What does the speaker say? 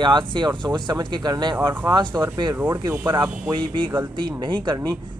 से और सोच समझ के करना है और ख़ास तौर पे रोड के ऊपर आपको कोई भी गलती नहीं करनी।